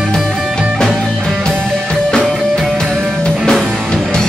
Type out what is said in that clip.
(no speech)